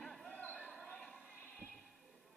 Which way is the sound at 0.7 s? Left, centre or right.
Centre.